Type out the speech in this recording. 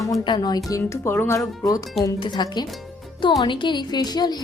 এমনটা নয় কিন্তু, বরং আরও গ্রোথ কমতে থাকে। তো অনেকেরই ফেসিয়াল